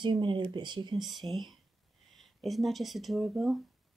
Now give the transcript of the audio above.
Zoom in a little bit so you can see. Isn't that just adorable?